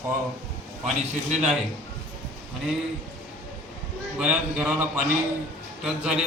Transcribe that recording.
पाणी शिरलेलं आहे आणि बऱ्याच घराला पाणी टच झाले.